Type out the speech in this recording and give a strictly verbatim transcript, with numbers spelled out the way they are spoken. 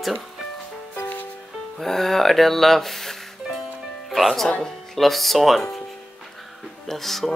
Tuh. Wow, ada love. Kalau angsa apa? Love swan. Love swan.